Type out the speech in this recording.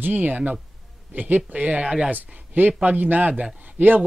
Não, aliás, repaginada. E agora?